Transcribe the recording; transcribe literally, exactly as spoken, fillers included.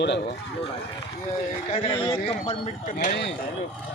एक कंपार्टमेंट.